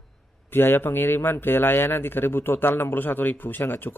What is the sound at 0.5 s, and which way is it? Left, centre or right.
A man's voice, left.